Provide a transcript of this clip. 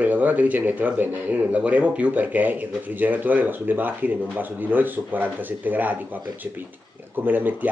Le lavoratrici hanno detto: va bene, noi non lavoriamo più perché il refrigeratore va sulle macchine, non va su di noi, ci sono 47 gradi qua percepiti. Come la mettiamo?